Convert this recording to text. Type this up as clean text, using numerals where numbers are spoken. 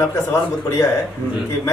आपका सवाल बहुत बढ़िया है कि मैं।